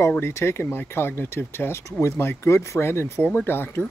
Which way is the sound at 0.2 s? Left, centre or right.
Left.